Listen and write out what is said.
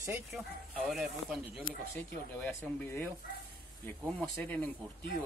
Cosecho. Ahora después cuando yo le cosecho le voy a hacer un video de cómo hacer el encurtido.